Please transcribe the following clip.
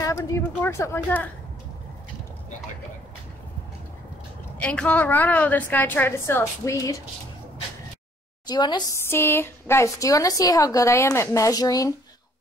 Happened to you before, something like that? Not like that. In Colorado, this guy tried to sell us weed. Do you want to see, guys, do you want to see how good I am at measuring?